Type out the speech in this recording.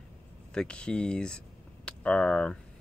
The keys are